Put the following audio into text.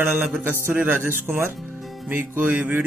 నా పేరు కస్తూరి రాజేష్ కుమార్. మీకు ఈ వీడియో.